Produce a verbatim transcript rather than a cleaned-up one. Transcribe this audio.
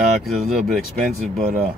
'cause it's a little bit expensive, but uh,